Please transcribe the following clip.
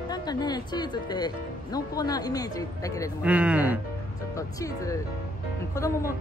なんかね、チーズって濃厚なイメージだけれども、ちょっとチーズ、子供も。